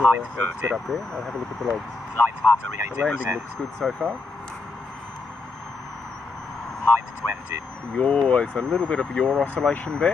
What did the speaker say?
Let's get up there. I'll have a look at the logs. Flight battery 80%. The landing looks good so far. Height 20. Yaw is a little bit of yaw oscillation there.